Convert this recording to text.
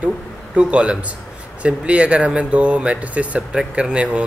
Two columns. Simply अगर हमें दो मैट्रिसेस सब्ट्रैक्ट करने हों।